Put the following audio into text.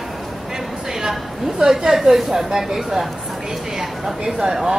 佢5歲啦。 5歲即係最長命幾歲啊？十幾歲啊？十幾歲，哦。